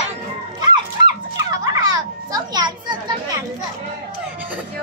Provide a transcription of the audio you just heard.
看看这个好不好？棕颜色，棕颜色。